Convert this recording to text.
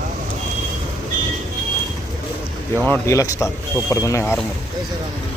ఏమో deluxe stall సూపర్గా ఉన్నాయి ఆర్మర్.